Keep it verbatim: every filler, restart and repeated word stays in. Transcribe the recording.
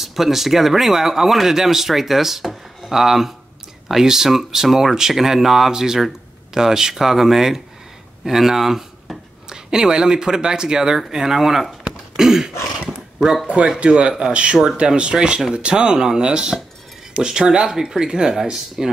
Putting this together. But anyway, I, I wanted to demonstrate this. Um, I used some, some older Chickenhead knobs. These are uh, Chicago made. And um, anyway, let me put it back together, and I want to real quick do a, a short demonstration of the tone on this, which turned out to be pretty good. I, you know.